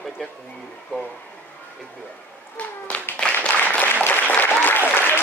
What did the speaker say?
Kpɛtɛ ku mi le kpɔ egbea.